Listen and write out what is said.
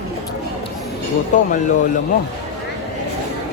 Gutom ang lolo mo.